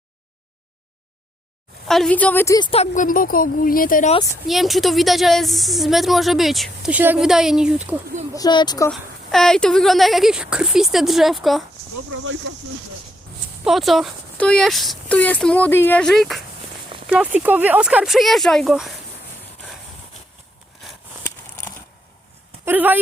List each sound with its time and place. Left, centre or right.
1.9 s a woman's voice: centre; by 4.1 s left
4.4 s a woman's voice: centre
8.4 s speech: centre
8.9 s a woman's voice: centre
12.1 s speech: right
13.7 s a woman's voice: centre
22.6 s speech: centre